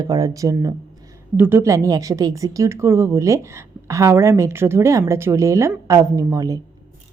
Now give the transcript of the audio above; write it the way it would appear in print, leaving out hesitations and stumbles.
করার জন্য। দুটো প্ল্যানই একসাথে এক্সিকিউট করব বলে হাওড়া মেট্রো ধরে আমরা চলে এলাম আভনি মলে।